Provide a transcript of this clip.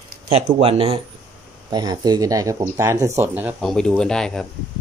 แทบทุกวันนะฮะ ไปหาซื้อกันได้ครับผมตาลสดๆนะครับลองไปดูกันได้ครับ